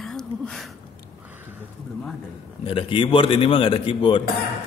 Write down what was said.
Belum ada. Nggak ada keyboard ini mah, nggak ada keyboard.